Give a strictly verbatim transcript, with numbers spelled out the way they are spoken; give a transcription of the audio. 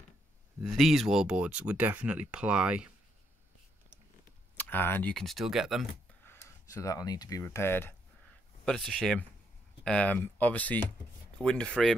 These wallboards were definitely ply, and you can still get them, so that'll need to be repaired. But it's a shame. Um, obviously, the window frame.